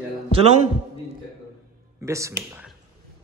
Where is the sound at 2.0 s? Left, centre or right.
Centre.